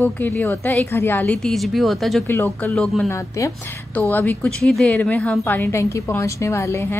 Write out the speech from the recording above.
के लिए होता है। एक हरियाली तीज भी होता है जो कि लोकल लोग मनाते हैं। तो अभी कुछ ही देर में हम पानी टंकी पहुंचने वाले हैं।